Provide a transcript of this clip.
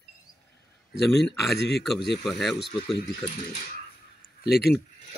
ज़मीन आज भी कब्जे पर है, उस पर कोई दिक्कत नहीं है, लेकिन।